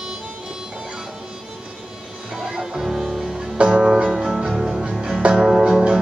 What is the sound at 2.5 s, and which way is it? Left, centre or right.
Music, centre.